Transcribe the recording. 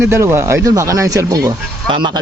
Dalawa. Idol, baka na yung cellphone ko. Tama ka.